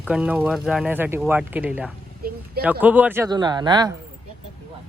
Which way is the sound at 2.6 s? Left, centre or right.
Centre.